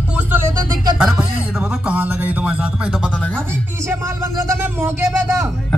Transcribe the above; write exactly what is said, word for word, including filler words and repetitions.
पूछ तो लेते, दिक्कत। अरे भैया ये तो बताओ कहाँ लगा ये तुम्हारे साथ में, ये तो पता लगा। अभी पीछे माल बन रहा था, मैं मौके पे था।